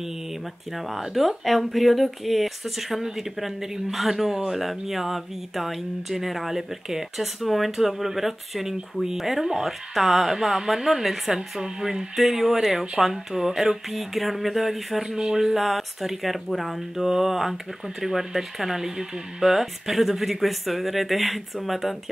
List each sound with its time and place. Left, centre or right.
0.7 s speech: centre
15.0 s speech: centre
15.3 s speech: centre